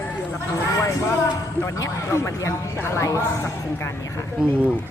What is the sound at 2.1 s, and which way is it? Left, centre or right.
Speech, left.